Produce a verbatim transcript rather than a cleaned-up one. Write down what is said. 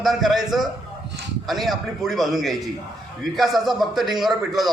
मतदान करायचं आणि आपली पोळी भाजून घ्यायची. विकासाचा फक्त डिंगोरा पेटला जातो.